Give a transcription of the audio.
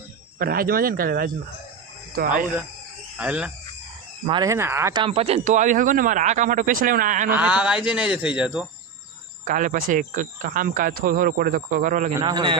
રાજમાં છે ને કાલે રાજમાં તો આવું છે, હાલ ને. મારે છે ને આ કામ પતે ને તો આવી શકો ને. મારે આ કામ માટે સ્પેશિયલ આનું. આ આજે ને આજે થઈ જતો. કાલે પછી કામ કા થોડું થોડું પડે તો કરવા લાગે ના હોય.